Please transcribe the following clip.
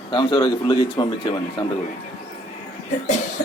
సాంబశివరావుకి ఫుల్గా ఇచ్చి పంపించేమని సంతకుడు.